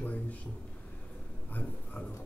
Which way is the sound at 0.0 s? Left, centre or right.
Left.